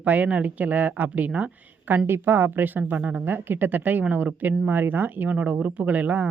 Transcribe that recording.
பயன் அளிக்கலை அப்படின்னா கண்டிப்பாக ஆப்ரேஷன் பண்ணணுங்க. கிட்டத்தட்ட இவனை ஒரு பெண் மாதிரி தான். இவனோட உறுப்புகள் எல்லாம்.